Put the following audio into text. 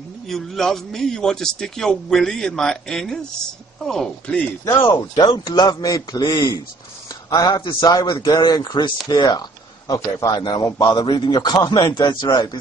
You love me? You want to stick your willy in my anus? Oh, please. No, don't love me, please. I have to side with Gary and Chris here. Okay, fine, then I won't bother reading your comment. That's right.